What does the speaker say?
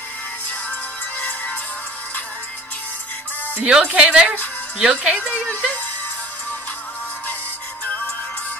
You okay there? You okay there? You okay?